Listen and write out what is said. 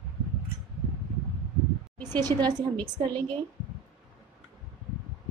इसे अच्छी तरह से हम मिक्स कर लेंगे।